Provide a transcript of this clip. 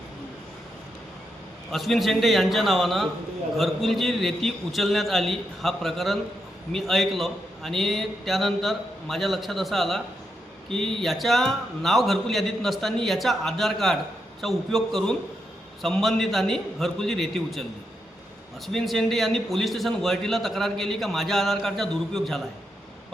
अश्विन शेंडे यांच्या नावानं घरकुलची रेती उचलण्यात आली हा प्रकरण मी ऐकलं आणि त्यानंतर माझ्या लक्षात असा आला की याच्या नाव घरकुल यादीत नसताना याच्या आधार कार्डचा उपयोग करून संबंधितांनी घरकुलची रेती उचलली. अश्विन शेंडे यांनी पोलीस स्टेशन वरटीला तक्रार केली का माझ्या आधार कार्डचा दुरुपयोग झाला आहे.